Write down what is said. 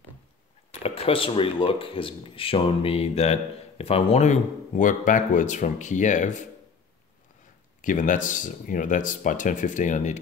A cursory look has shown me that if I want to work backwards from Kiev, given that's, you know, that's by turn 15 I need to